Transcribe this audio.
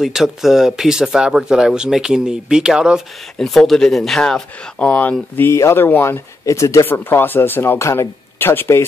Took the piece of fabric that I was making the beak out of and folded it in half. On the other one, it's a different process, and I'll kind of touch base.